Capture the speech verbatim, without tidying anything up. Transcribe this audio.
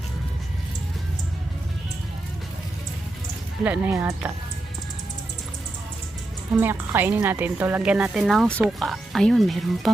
Wala na yata. Mamaya kakainin natin to. Lagyan natin ng suka. Ayun, meron pa.